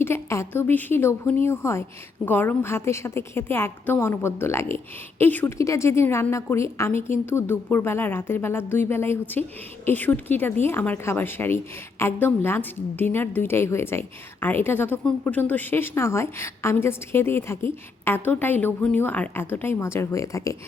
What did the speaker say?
এটা এত বেশি লোভনীয় হয়, গরম ভাতের সাথে খেতে একদম অনবদ্য লাগে। এই শুটকিটা যেদিন রান্না করি আমি কিন্তু দুপুরবেলা রাতের বেলা দুই বেলাই হচ্ছে এই শুটকিটা দিয়ে আমার খাবার সারি, একদম লাঞ্চ ডিনার দুইটাই হয়ে যায়। আর এটা যতক্ষণ পর্যন্ত শেষ না হয় আমি জাস্ট খেতেই থাকি, এতটাই লোভনীয় আর এতটাই মজার হয়ে থাকে।